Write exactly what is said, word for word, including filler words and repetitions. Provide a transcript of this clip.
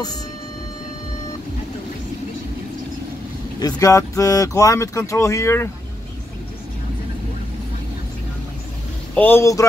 It's got uh, climate control here. All-wheel drive.